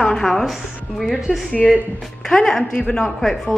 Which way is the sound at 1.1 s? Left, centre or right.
Centre.